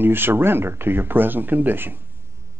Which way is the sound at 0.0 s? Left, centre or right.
Right.